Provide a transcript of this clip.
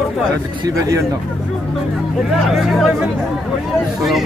هاد الكسيبه ديالنا. السلام.